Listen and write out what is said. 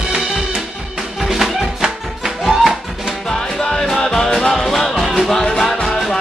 Vai, vai, vai, vai, vai, vai, vai, vai, vai.